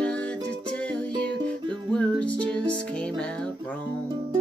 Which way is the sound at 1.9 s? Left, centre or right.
Centre.